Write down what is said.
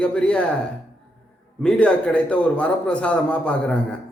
மிகப்பெரிய மீடியா கிடைத்த ஒரு வரப்பிரசாதமாக பார்க்குறாங்க.